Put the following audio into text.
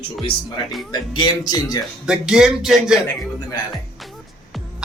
24 Marathi the game changer. The game changer. कॅटेगरीमधून मिळालाय.